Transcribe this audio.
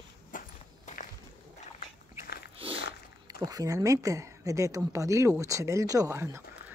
Oh, finalmente vedete un po' di luce del giorno.